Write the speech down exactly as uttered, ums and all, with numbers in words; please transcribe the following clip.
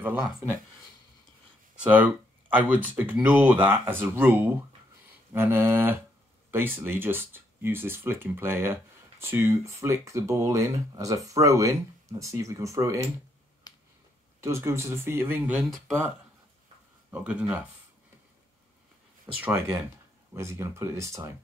Of a laugh, isn't it? So I would ignore that as a rule and uh, basically just use this flicking player to flick the ball in as a throw in. Let's see if we can throw it in. Does go to the feet of England, but not good enough. Let's try again. Where's he gonna put it this time?